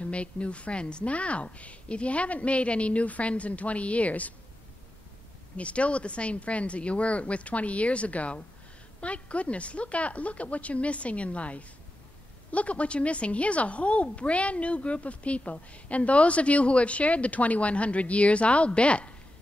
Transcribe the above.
To make new friends. Now, if you haven't made any new friends in 20 years, you're still with the same friends that you were with 20 years ago. My goodness, look at what you're missing in life. Look at what you're missing. Here's a whole brand new group of people. And those of you who have shared the 2,100 years, I'll bet.